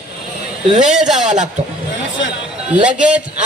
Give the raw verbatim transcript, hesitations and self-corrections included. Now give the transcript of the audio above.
वेळ जावा लागतो लगेच.